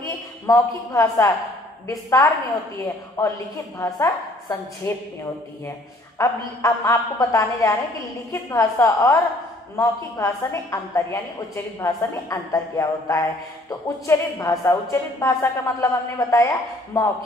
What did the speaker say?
मौखिक भाषा विस्तार में होती है और लिखित भाषा संक्षेप में होती है। अब हम आपको बताने जा रहे हैं कि लिखित भाषा और मौखिक भाषा में अंतर, यानी उच्चरित भाषा में अंतर क्या होता है। तो उच्चरित भाषा का मतलब हमने बताया मौखिक।